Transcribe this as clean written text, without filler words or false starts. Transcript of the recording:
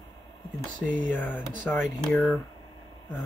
You can see inside here.